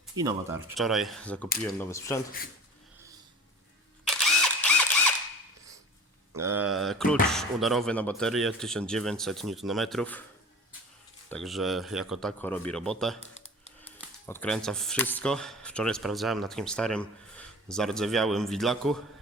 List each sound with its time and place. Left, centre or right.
0.0 s speech: centre
4.7 s a sound: centre
6.3 s speech: centre
11.3 s speech: centre
13.1 s typing: centre
13.8 s speech: centre